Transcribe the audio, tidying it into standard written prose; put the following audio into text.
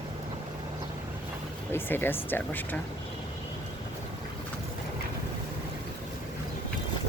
ওই সাইডে আছে 4-5টা।